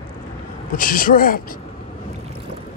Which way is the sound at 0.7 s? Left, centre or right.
Left.